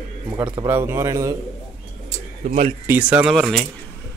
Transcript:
നമുക്ക് അടുത്ത പ്രാവ് എന്ന് പറയുന്നത് ഇത് മൾട്ടീസാന്ന് പറഞ്ഞേ.